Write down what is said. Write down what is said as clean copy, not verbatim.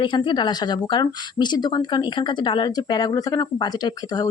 এখান থেকে ডালা সাজাবো, কারণ মিষ্টির দোকান, কারণ এখানকার যে ডালার যে প্যাড়াগুলো থাকে না, খুব বাজে টাইপ খেতে হয়।